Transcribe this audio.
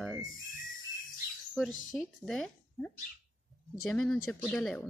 Sfârșit de Gemeni, început de leu.